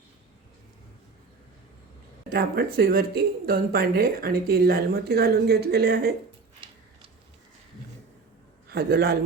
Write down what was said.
आता आपण सुईवरती 2 पांढरे आणि 3 लाल मोती घालून घेतलेले आहेत. हा जो लाल